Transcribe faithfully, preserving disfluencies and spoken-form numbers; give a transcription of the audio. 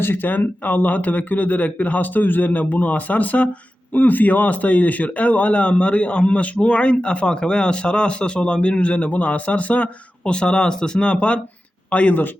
Gerçekten Allah'a tevekkül ederek bir hasta üzerine bunu asarsa unfiye, o hasta iyileşir. Ev ala mari mesru'in efaka, veya sara hastası olan birinin üzerine bunu asarsa o sara hastası ne yapar? Ayılır.